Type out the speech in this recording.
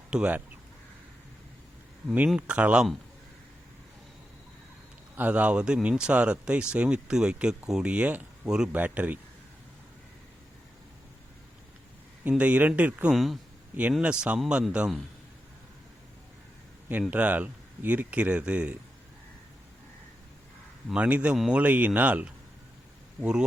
Software, மின்கலம், அதாவது மின்சாரத்தை சேமித்து வைக்கக்கூடிய ஒரு பேட்டரி. இந்த இரண்டிற்கும் என்ன சம்பந்தம் என்றால் இருக்கிறது. மனித மூளையினால் உருவா.